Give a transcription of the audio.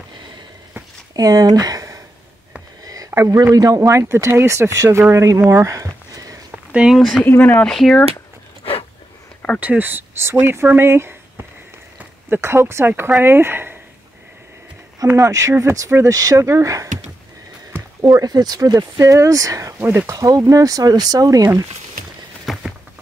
And I really don't like the taste of sugar anymore. Things, even out here, are too sweet for me. The Cokes I crave, I'm not sure if it's for the sugar or if it's for the fizz or the coldness or the sodium.